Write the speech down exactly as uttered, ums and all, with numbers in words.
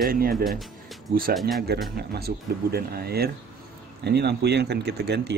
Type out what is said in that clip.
Ya, ini ada busanya agar nggak masuk debu dan air. Nah, ini lampu yang akan kita ganti.